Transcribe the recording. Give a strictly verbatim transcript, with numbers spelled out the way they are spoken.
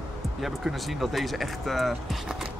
Die hebben kunnen zien dat deze echt uh,